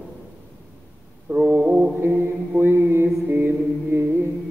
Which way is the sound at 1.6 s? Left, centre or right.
Centre.